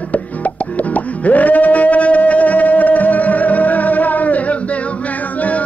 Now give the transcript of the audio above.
Hey.